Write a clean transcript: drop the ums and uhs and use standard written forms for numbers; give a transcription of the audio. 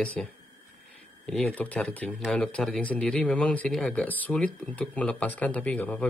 Ya. Ini untuk charging. Nah, untuk charging sendiri memang di sini agak sulit untuk melepaskan, tapi nggak apa-apa,